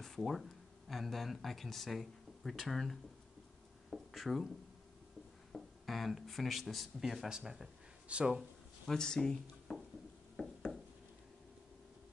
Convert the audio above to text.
4, and then I can say return true and finish this BFS method. So let's see.